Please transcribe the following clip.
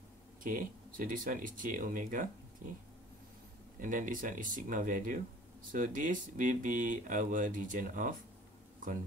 Okay, so this one is j omega, okay, and then this one is sigma value. So this will be our region of convergence.